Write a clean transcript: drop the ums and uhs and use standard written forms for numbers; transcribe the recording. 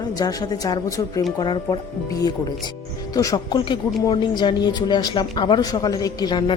যার সাথে 4 বছর প্রেম করার পর বিয়ে করেছি। তো সকলকে গুড মর্নিং জানিয়ে চলে আসলাম আবারও সকালের একটি রান্নার।